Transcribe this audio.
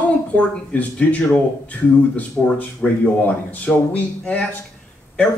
How important is digital to the sports radio audience? So we ask every